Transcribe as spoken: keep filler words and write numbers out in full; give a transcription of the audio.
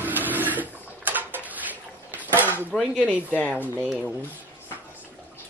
So we're bringing it down now.